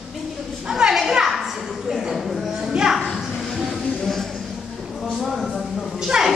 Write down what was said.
Manuele, grazie del tuo intervento. Andiamo. Cioè,